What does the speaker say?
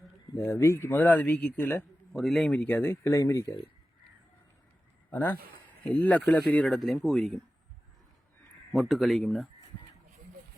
இந்த வீக்கு முதலாவது வீக்கு கீழே ஒரு இலையும் இருக்காது, கிளையும் இருக்காது. ஆனால் எல்லா கிளை பிரிகிற இடத்துலையும் பூ இருக்கும், மொட்டு கழிக்கும்னா.